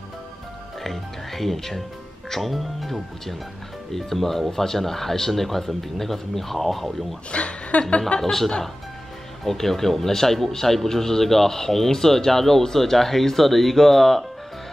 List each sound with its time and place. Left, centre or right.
0.8 s music: centre
2.2 s speech: centre
2.5 s speech: centre
7.2 s a woman's voice: left
8.2 s speech: centre